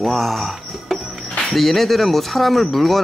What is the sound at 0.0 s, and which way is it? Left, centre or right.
Speech, centre.